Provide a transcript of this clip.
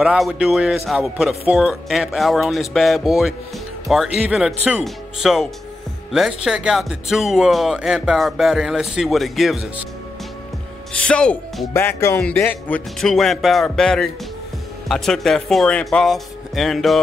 What I would do is I would put a 4 amp hour on this bad boy, or even a 2. So let's check out the 2 amp hour battery and let's see what it gives us. So we're back on deck with the 2 amp hour battery. I took that 4 amp off and